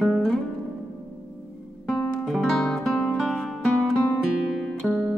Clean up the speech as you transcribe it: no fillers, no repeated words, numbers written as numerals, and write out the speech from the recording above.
(no speech)